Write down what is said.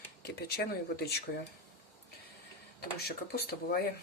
Кип'яченою водичкою, тому що капуста буває.